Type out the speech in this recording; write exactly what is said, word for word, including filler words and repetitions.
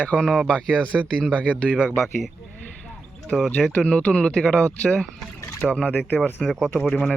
এখনও বাকি আছে, তিন ভাগের দুই ভাগ বাকি। তো যেহেতু নতুন লতি কাটা হচ্ছে, তো আপনারা দেখতে পাচ্ছেন যে কত পরিমাণে।